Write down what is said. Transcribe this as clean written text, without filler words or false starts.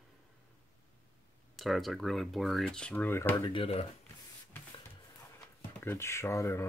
Sorry, it's like really blurry. It's really hard to get a good shot in.